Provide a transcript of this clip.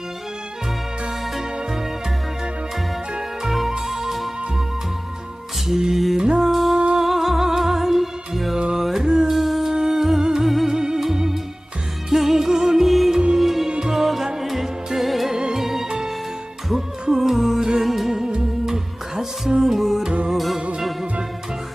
지난 여름 능금이 익어갈 때 부푸른 가슴으로.